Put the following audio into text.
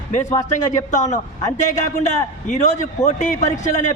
మేము స్పష్టంగా చెప్తా ఉన్నాం. అంతేకాకుండా ఈరోజు పోటీ పరీక్షలు అనే